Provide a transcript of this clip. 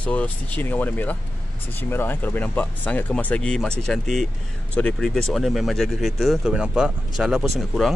So stitching dengan warna merah, stitching merah kalau boleh nampak, sangat kemas lagi, masih cantik. So the previous owner memang jaga kereta, kalau boleh nampak, calar pun sangat kurang.